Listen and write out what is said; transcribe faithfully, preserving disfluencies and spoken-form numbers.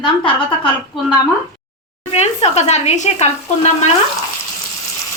తర్వాత కలుపుకుందాము ఫ్రెండ్స్. ఒకసారి తీసి కలుపుకుందాం మనం.